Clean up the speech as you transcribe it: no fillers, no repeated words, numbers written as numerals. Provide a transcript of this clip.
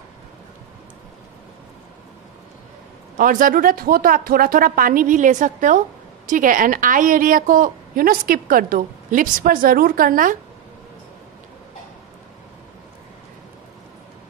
और ज़रूरत हो तो आप थोड़ा थोड़ा पानी भी ले सकते हो, ठीक है। And I area को स्किप कर दो, लिप्स पर ज़रूर करना।